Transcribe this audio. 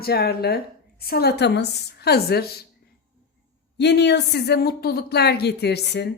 Pancarlı salatamız hazır. Yeni yıl size mutluluklar getirsin.